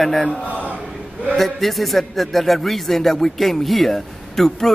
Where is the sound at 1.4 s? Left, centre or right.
Centre.